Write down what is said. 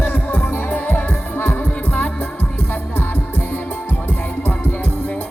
พวกแก หากินมาถึงที่กันดารแทนหัวใจอ่อนแอแม่